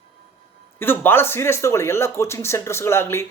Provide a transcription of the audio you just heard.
ಇದು ಭಾಳ ಸೀರಿಯಸ್ ತಗೊಳ್ಳಿ. ಎಲ್ಲ ಕೋಚಿಂಗ್ ಸೆಂಟರ್ಸ್ಗಳಾಗಲಿ.